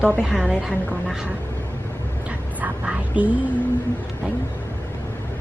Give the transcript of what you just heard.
ตัวไปหาอะไรทานก่อนนะคะ สบายดี บาย.